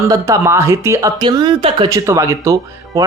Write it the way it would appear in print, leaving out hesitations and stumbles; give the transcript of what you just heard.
ಬಂದಂತ ಮಾಹಿತಿ ಅತ್ಯಂತ ಖಚಿತವಾಗಿತ್ತು.